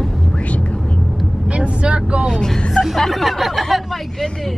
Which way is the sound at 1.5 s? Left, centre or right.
Right.